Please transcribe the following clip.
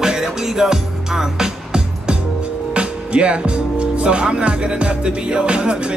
Way that we go, Yeah, so I'm not good enough to be your husband.